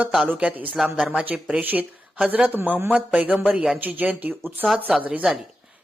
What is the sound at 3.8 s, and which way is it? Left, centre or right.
Speech, right.